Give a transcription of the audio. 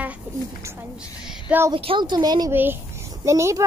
The evil twins. Well, we killed them anyway. The neighbour.